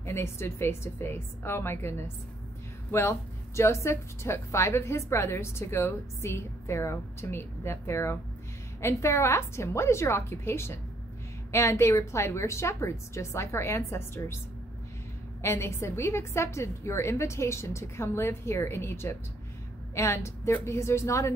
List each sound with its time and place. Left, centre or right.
0.0 s speech: left
15.4 s a woman's voice: left